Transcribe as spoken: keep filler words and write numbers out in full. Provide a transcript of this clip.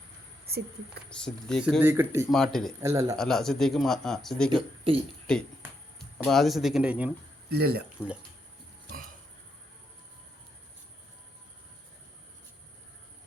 Siddique. Siddique. Siddique T. Mattil. അല്ലല്ല. അല്ല, സിദ്ദീഖ് മാ- ആ സിദ്ദീഖ് ടി. ടി. അപ്പോൾ ആദ്യം സിദ്ദീഖിന്റെ കഴിഞ്ഞാണ്. ഇല്ലില്ല. ഇല്ല.